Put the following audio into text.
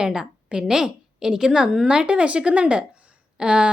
വേണ്ട. പിന്നെ എനിക്ക് നന്നായിട്ട് വിശക്കുന്നുണ്ട്.